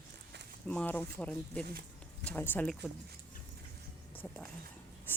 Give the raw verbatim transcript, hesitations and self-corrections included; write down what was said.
Yung mga room for rent din. Tsaka sa likod. Sa taas.